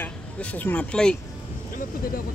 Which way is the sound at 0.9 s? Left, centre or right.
Centre.